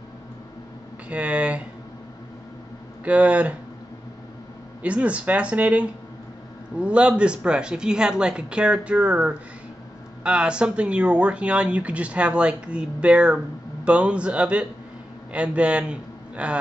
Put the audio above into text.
Okay. Good. Isn't this fascinating? Love this brush. If you had like a character or something you were working on, you could just have like the bare bones of it and then